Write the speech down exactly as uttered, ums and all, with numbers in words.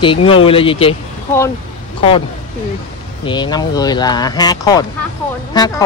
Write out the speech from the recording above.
Chị người là gì chị? คน Khôn. Ừ. Vậy năm người là ha khôn. ห้าคน Ha.